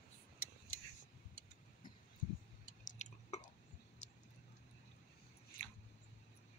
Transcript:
Cool.